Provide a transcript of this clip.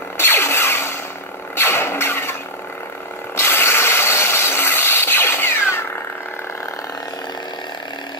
(no speech)